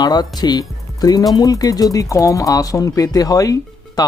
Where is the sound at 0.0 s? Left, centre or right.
Left.